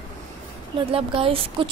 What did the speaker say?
मतलब गाइस कुछ।